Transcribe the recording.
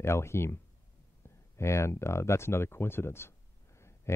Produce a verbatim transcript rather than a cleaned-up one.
Elohim. And uh, that's another coincidence.